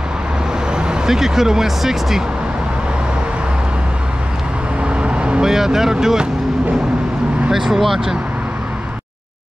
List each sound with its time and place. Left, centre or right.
0.7 s speech: centre
4.8 s vehicle: right
5.4 s speech: centre
7.5 s speech: centre